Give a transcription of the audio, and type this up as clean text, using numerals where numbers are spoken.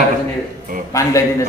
पानी लगाइदिँदैछ।